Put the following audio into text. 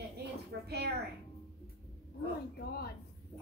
It needs repairing. Oh my god.